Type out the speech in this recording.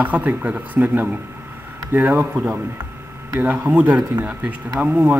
خەتێک بکە کە قسمێک نەبوو. لێرە وەک خودا بنێ، لێرە هەموو دەرتینە پێشتر هەموومان.